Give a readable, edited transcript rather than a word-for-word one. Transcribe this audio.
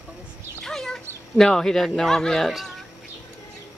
No, he doesn't know him yet.